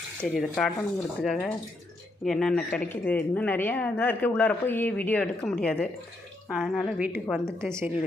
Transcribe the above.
சரி, இதை காட்டணுங்கிறதுக்காக இங்கே என்னென்ன கிடைக்கிது, இன்னும் நிறையா இதாக இருக்குது. உள்ளார போய் வீடியோ எடுக்க முடியாது. அதனால் வீட்டுக்கு வந்துட்டு சரி இதை.